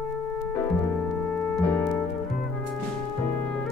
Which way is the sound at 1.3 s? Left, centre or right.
Centre.